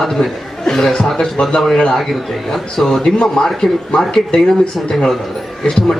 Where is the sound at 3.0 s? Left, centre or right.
Centre.